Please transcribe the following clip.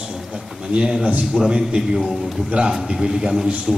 In qualche maniera, sicuramente più grandi, quelli che hanno vissuto.